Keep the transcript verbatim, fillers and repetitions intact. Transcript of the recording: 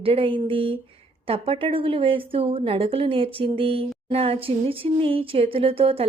బిడ్డడయింది. తప్పటడుగులు వేస్తూ నడకలు నేర్చింది. నా చిన్ని చిన్ని చేతులతో తల.